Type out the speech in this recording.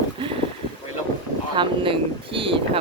ทำหนึ่งที่ท